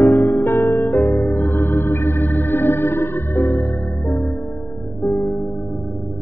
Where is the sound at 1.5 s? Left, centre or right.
Left.